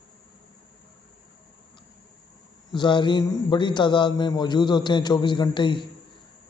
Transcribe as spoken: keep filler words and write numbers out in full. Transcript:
ज़ायरीन बड़ी तादाद में मौजूद होते हैं चौबीस घंटे ही।